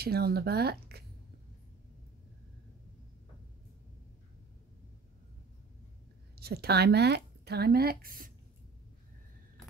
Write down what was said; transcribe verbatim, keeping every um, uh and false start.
On the back. It's a Timex, Timex.